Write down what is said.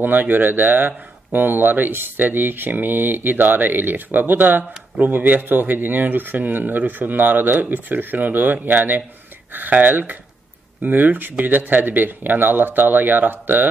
Buna görə də onları istədiyi kimi idarə eləyir. Və bu da rububiyyət təvhidinin rükunlarıdır, üç rükunudur. Yəni xəlq, mülk, bir də tədbir. Yəni Allah Taala yaratdı.